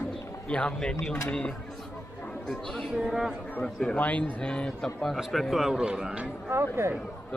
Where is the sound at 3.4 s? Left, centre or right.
Left.